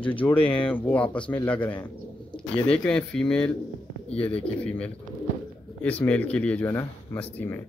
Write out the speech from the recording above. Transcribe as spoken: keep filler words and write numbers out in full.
जो जोड़े हैं वो आपस में लग रहे हैं। ये देख रहे हैं फीमेल, ये देखिए फीमेल को इस मेल के लिए जो है ना मस्ती में।